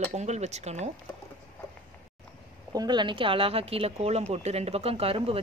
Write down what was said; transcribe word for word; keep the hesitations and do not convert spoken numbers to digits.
பொங்கல் வச்சுக்கணும். பொங்கல் அன்னைக்கு அழகாக கீழே கோலம் போட்டு ரெண்டு பக்கம் கரும்பு.